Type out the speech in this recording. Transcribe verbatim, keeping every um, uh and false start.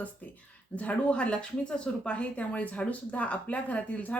असते. झाडू हा लक्ष्मीचा स्वरूप आहे, त्यामुळे झाडूसुद्धा आपल्या घरातील झाडू.